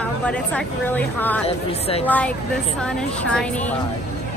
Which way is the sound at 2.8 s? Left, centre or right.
Centre.